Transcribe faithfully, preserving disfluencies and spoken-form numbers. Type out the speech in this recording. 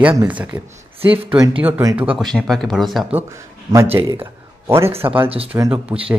मिल सके। सिर्फ ट्वेंटी और ट्वेंटी टू का क्वेश्चन पेपर के भरोसे आप लोग मत जाइएगा। और एक सवाल जो स्टूडेंट लोग पूछ रहे हैं।